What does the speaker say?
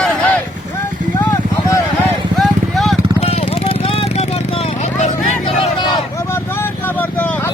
ఖబర్దార్ ఖబర్దార్.